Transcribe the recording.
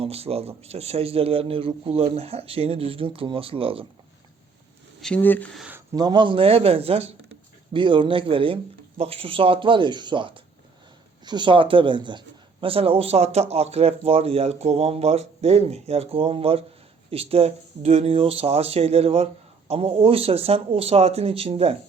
Lazım. İşte secdelerini, rukularını, her şeyini düzgün kılması lazım. Şimdi namaz neye benzer? Bir örnek vereyim. Bak şu saat var ya, şu saat. Şu saate benzer. Mesela o saatte akrep var, yelkovan var, değil mi? Yelkovan var. İşte dönüyor, saat şeyleri var. Ama oysa sen o saatin içinden